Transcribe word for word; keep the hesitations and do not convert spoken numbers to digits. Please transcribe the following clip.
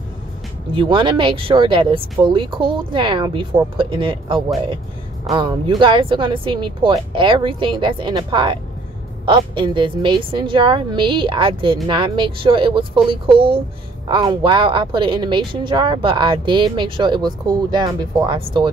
You wanna make sure that it's fully cooled down before putting it away. Um, you guys are gonna see me pour everything that's in the pot up in this mason jar. Me, I did not make sure it was fully cool, um, while I put it in the mason jar, but I did make sure it was cooled down before I stored